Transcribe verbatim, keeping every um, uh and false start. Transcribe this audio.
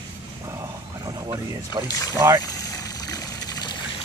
Oh, I don't know what he is, but he's smart.